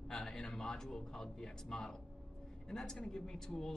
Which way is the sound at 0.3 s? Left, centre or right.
Centre.